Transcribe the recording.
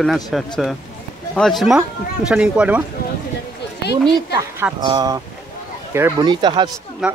Na sa ma? Saan yung kuha ma? Bonita Huts. Here Bonita Huts na.